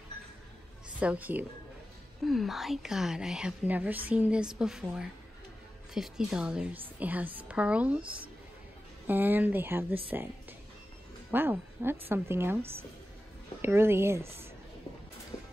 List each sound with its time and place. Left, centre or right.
0.9 s a woman's voice: centre
9.0 s a woman's voice: centre
11.3 s a woman's voice: centre
13.6 s a woman's voice: centre